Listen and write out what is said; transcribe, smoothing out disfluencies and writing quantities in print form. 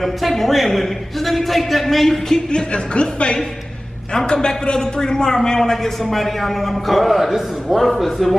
Take Marin with me. Just let me take that, man. You can keep this. That's good faith. And I'm coming back for the other three tomorrow, man. When I get somebody, I know I'm coming. Bruh, this is worthless. It